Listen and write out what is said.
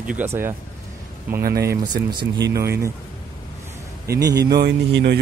Juga saya mengenai mesin-mesin Hino ini. Ini Hino, ini Hino.